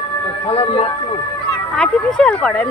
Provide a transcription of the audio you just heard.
Artificial করা।